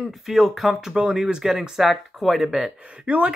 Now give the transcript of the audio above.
Feel comfortable, and he was getting sacked quite a bit. You look